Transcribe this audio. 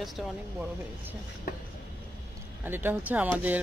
গাছটা অনেক বড় হয়েছে। আর এটা হচ্ছে আমাদের।